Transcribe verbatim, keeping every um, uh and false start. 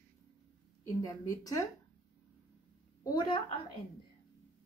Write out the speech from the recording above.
In der Mitte oder am Ende?